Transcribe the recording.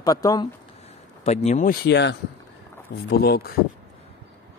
Потом поднимусь я в блок.